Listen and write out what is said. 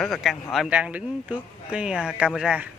Rất là căng. Em đang đứng trước cái camera.